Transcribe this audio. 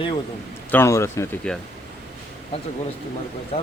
એવું હતું. 3 વર્ષની હતી ત્યારે. 5 વર્ષથી મારી પાસે. 4.